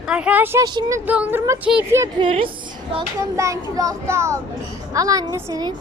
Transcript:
Arkadaşlar, şimdi dondurma keyfi yapıyoruz. Bakın, ben külahta aldım. Al anne senin.